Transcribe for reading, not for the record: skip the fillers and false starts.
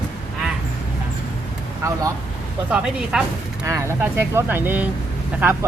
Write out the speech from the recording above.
นะครับเข้าล็อกตรวจสอบให้ดีครับ แล้วก็เช็ครถหน่อยนึงนะครับกด